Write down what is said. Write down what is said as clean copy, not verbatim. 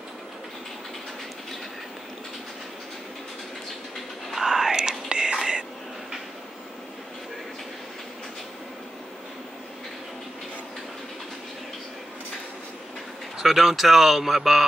I did it. So don't tell my boss.